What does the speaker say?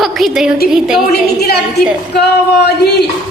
इथं, इथं, टिपकवली मी तिला, टिपकवली.